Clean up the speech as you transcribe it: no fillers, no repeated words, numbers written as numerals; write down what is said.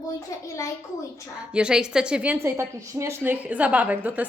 Subskrybujcie i lajkujcie. Jeżeli chcecie więcej takich śmiesznych zabawek do testowania.